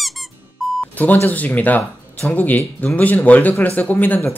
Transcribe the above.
두 번째 소식입니다. 정국이 눈부신 world class 꽃미남.